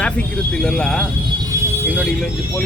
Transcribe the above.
Traffic ಇರುತ್ತೆ ಇಲ್ಲೆಲ್ಲ. ಇಲ್ಲಿ ನೋಡಿ, ಇಲ್ಲೊಂದು ಪೊಲೀಸ್.